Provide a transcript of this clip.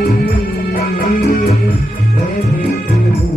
(no speech)